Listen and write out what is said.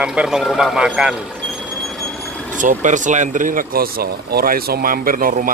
Mampir nang rumah makan. Sopir Slendri rekoso, ora iso mampir nang rumah.